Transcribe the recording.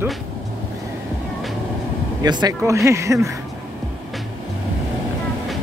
E eu saí correndo.